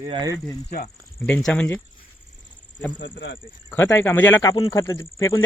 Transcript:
हे आहे ढेंचा. डेंचा म्हणजे? ते खत राहते. खत आहे का? म्हणजे याला कापून खत फेकून.